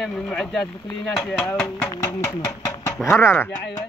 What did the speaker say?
من معدات بكلينات ومسمار. محررة. أيوه.